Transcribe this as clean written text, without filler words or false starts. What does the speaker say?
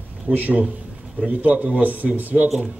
Хочу привітати вас з цим святом.